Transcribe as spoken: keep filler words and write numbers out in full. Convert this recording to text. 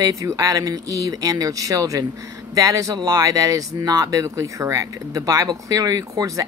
Through Adam and Eve and their children. That is a lie. That is not biblically correct. The Bible clearly records that.